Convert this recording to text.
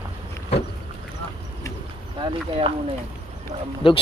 Tali kaya muna yan.